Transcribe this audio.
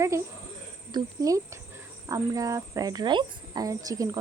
দু প্লেট আমরা fried rice আর chicken.